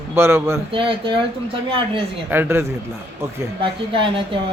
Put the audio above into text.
त्यावेळी तुमचा मी ॲड्रेस घेतला. ॲड्रेस घेतला, ओके. बाकी काय नाही तेव्हा.